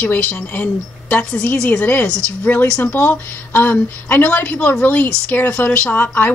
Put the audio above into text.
And that's as easy as it is. It's really simple. I know a lot of people are really scared of Photoshop. I